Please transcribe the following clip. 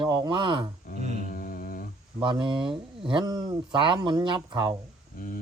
ออกมา บัดนี้เห็นสามมันยับเข่า